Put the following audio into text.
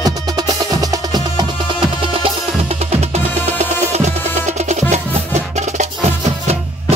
(no speech)